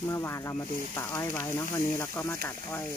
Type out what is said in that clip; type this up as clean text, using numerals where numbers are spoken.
เมื่อวานเรามาดูป่าอ้อยไว้เนาะวันนี้เราก็มาตัดอ้อย